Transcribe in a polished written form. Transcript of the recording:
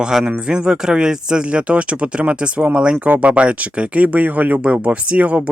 Поганим. Він викрав яйце для того, щоб отримати свого маленького бабайчика, який би його любив, бо всі його.